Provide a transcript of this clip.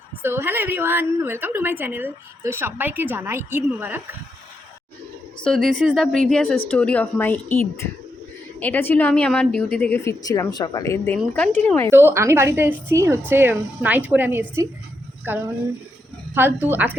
So hello everyone, welcome to my channel. তো সবাইকে জানাই ঈদ মুবারক। So this is the previous story of my Eid. এটা ছিল আমি আমার ডিউটি থেকে ফিরছিলাম সকালে, দেন কন্টিনিউ। তো আমি বাড়িতে এসেছি হচ্ছে নাইট করে আমি এসেছি, কারণ ফালতু আজকে।